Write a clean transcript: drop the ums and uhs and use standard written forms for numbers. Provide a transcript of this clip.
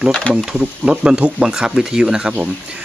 รถบรรทุกบังคับวิทยุนะครับผม